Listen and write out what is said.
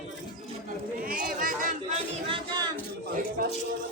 বাদাম, পানি, বাদাম।